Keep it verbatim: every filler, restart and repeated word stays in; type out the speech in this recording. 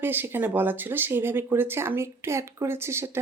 সেখানে বলা ছিল সেইভাবে করেছে, আমি একটু অ্যাড করেছি সেটা।